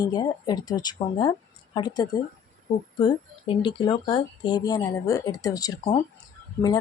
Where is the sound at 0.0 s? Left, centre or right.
Centre.